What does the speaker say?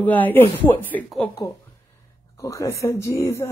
Go airport fi Coco. Coco seh, "Jesus."